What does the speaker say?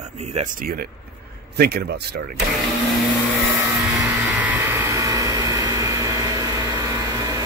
Not me, that's the unit thinking about starting.